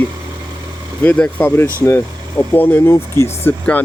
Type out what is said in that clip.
Wydech fabryczny, opony nówki z cypkami.